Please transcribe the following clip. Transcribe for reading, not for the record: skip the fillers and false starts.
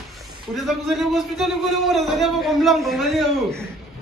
Utaweza kuzalia kwa hospitali kweli, wewe unazalia hapa kwa mlango, angalia huyu.